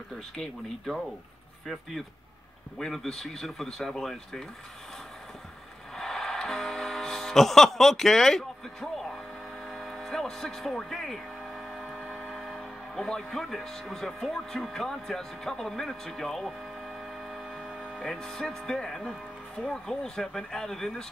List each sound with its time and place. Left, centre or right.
2.8 s speech: centre
5.9 s music: centre
9.7 s a sound: centre
12.4 s speech: centre
17.8 s music: left
18.1 s speech: centre